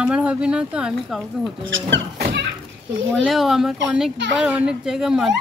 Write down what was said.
আমার হবি না তো আমি কাউকে হতে দেবো না। তো বলে ও আমাকে অনেকবার অনেক জায়গায় মারধর।